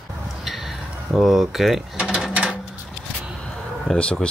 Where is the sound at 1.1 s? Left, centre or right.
Centre.